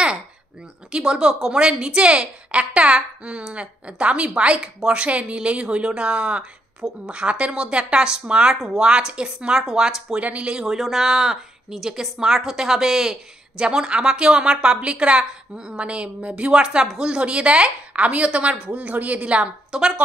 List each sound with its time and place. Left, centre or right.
0.9 s a woman's voice: centre
8.5 s a woman's voice: centre; by 16.5 s right
16.5 s a woman's voice: centre
19.7 s speech: centre